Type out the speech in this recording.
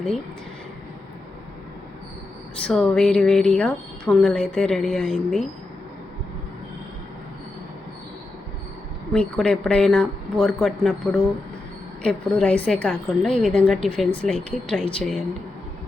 So వేడి వేడిగా పొంగల్ అయితే రెడీ అయింది. మీకు కూడా ఎప్పుడైనా బోర్ కొట్టినప్పుడు ఎప్పుడు రైసే కాకుండా ఈ విధంగా టిఫిన్స్ లైక్ ట్రై చేయండి.